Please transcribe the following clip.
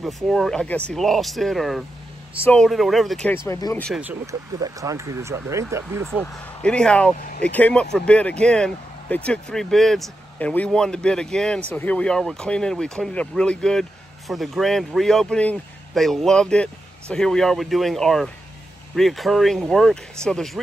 Before, I guess he lost it or sold it or whatever the case may be. Let me show you this. Look how good that concrete is right there. Ain't that beautiful? Anyhow, it came up for bid again. They took 3 bids and we won the bid again. So here we are, we're cleaning it. We cleaned it up really good for the grand reopening. They loved it. So here we are, we're doing our reoccurring work. So there's